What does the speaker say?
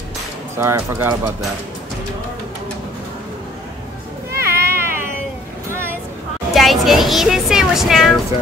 Sorry, I forgot about that. Daddy's going to eat his sandwich now.